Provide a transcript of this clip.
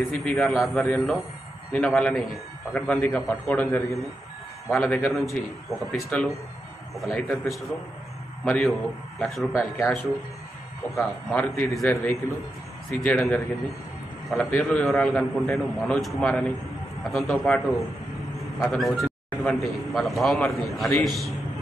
ACP గారి ఆధ్వర్యంలో నిన్న వాళ్ళని పకడ్బందీగా పట్టుకోవడం జరిగింది. వాళ్ళ దగ్గర నుంచి ఒక పిస్టలు, ఒక లైటర్ పిస్టలు మరియు 1,00,000 రూపాయల క్యాషు, ఒక మారుతి Dzire vehicle seize చేయడం జరిగింది. వాళ్ళ పేర్లు వివరాలు కనుక్కుంటేను మనోజ్ కుమార్ అని, అతనితో పాటు అతను వచ్చినటువంటి వాళ్ళ బావమరిది హరీష్.